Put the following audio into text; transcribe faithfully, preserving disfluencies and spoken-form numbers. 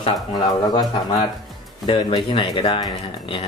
ศัพท์ของเราแล้วก็สามารถเดินไปที่ไหนก็ได้นะฮะเนี่ยฮะ